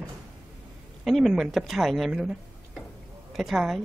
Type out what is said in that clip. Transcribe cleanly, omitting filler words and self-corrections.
ไอ้นี่มันเหมือนจับฉ่ายไงไม่รู้นะ คล้ายๆ